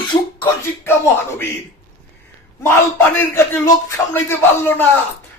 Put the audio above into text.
সূক্ষ্ম শিক্ষা মহানবীর। মালপানির কাছে লোভ সামলাইতে পারলো না।